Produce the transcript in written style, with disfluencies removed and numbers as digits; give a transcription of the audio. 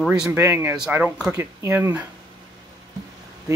The reason being is I don't cook it in the